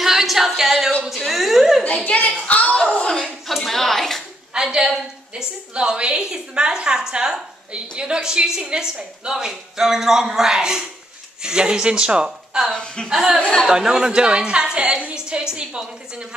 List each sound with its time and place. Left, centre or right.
0.0 s singing: centre
1.1 s a woman's voice: centre
1.9 s a woman's voice: left
2.4 s a sound: left
3.6 s a sound: centre
4.6 s a woman's voice: centre
12.3 s speech: centre
12.7 s a woman's voice: centre
13.1 s a woman's voice: centre